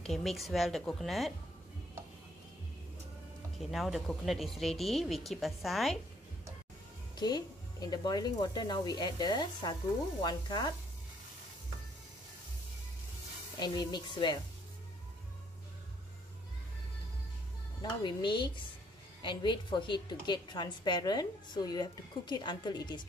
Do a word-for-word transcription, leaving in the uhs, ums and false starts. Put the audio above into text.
Okay, mix well the coconut. Okay, now the coconut is ready. We keep aside. Okay, in the boiling water now we add the sagu, one cup, and we mix well. Now we mix and wait for it to get transparent. So you have to cook it until it is